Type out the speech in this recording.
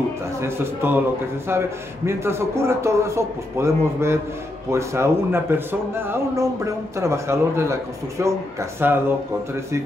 Eso es todo lo que se sabe. Mientras ocurre todo eso, pues podemos ver pues a una persona, a un hombre, un trabajador de la construcción, casado, con tres hijos.